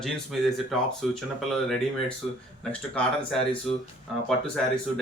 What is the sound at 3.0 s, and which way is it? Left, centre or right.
A man's voice, centre.